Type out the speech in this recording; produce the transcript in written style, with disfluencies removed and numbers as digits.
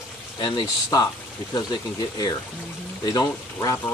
And they stop because they can get air. They don't wrap around.